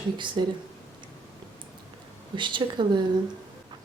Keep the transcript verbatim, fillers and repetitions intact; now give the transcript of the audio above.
Görüşmek üzere. Hoşça kalın.